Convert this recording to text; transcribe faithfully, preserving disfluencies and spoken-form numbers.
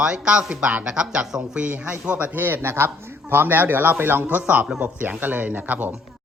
ร้อยเก้าสิบ บาทนะครับ จัดส่งฟรีให้ทั่วประเทศนะครับ พร้อมแล้วเดี๋ยวเราไปลองทดสอบระบบเสียงกันเลยนะครับผม